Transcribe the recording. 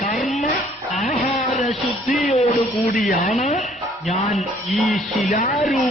കർമ്മ ആഹാരശുദ്ധിയോടുകൂടിയാണ് ഞാൻ ഈ ശിലാരൂപ.